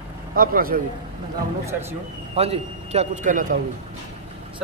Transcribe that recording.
आप कहाँ से हो जी? मैं रामनगर शहर से हूँ। हाँ जी, क्या कुछ कहना चाहोगे?